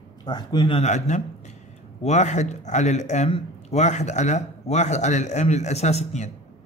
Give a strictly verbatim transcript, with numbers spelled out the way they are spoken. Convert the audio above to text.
راح تكون هنا عندنا واحد على ال M، واحد على واحد على ال M للاساس اثنين.